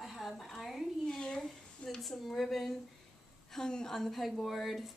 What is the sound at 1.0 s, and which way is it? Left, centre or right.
Speech, centre.